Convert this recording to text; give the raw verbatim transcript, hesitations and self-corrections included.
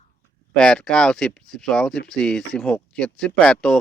แปดเก้าสิบสิบสองสิบสี่สิบหกเจ็ดสิบแปดตัว